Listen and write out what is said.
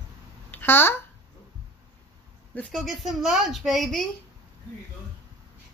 Huh? Let's go get some lunch, baby.